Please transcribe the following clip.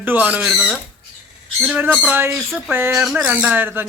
ആണ് വരുന്നത്. ഇതിന് വരുന്ന പ്രൈസ് പെയറിന് 2500.